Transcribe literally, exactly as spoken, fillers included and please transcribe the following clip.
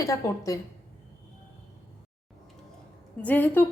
এটা করতে। যেহেতু।